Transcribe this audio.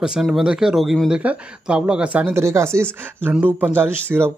Patient में देखे, रोगी में देखे, तो आप लोग आसानी तरीका से इस झंडू पंचारिष्ट सिरप।